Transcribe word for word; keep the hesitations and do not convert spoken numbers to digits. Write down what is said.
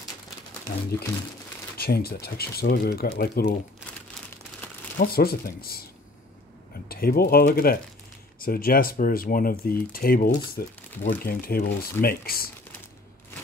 And you can change that texture. So look, we've got like little, all sorts of things. A table. Oh, look at that. So Jasper is one of the tables that Board Game Tables makes.